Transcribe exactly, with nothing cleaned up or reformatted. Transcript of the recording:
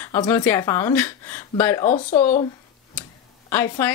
I was gonna say I found, but also I find.